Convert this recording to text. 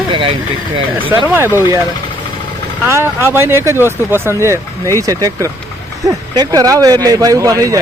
શરમાય બહુ યાર. આ ભાઈને એક જ વસ્તુ પસંદ છે ને એ છે ટ્રેક્ટર. ટ્રેક્ટર આવે એટલે એ ભાઈ ઊભા થઈ જાય.